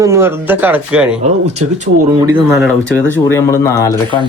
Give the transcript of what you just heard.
ഒന്ന് വെറുതെ കിടക്കുകയാണ്. ഉച്ചക്ക് ചോറും കൂടി തിന്നാലടാ. ഉച്ചക്കത്തെ ചോറ് നമ്മള് 4:30.